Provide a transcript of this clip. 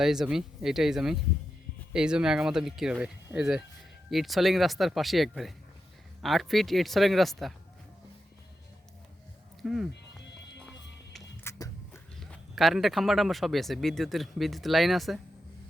এই জমি, এইটাই জমি, এই জমি আগামাতা বিক্রি হবে। এই যে ইট সলিং রাস্তার পাশেই একবারে 8 ফিট ইট সলিং রাস্তা। কারেন্টের খাম্বা টাম্বা সবই আছে, বিদ্যুৎ লাইন আছে।